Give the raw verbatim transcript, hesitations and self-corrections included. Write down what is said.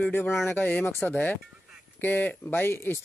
Video बनाने का ये मकसद है कि भाई इस।